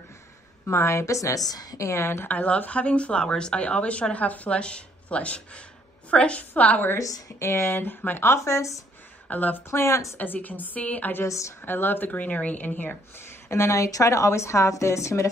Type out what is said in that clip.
my business. And I love having flowers. I always try to have fresh flowers in my office. I love plants. As you can see, I love the greenery in here. And then I try to always have this humidifier.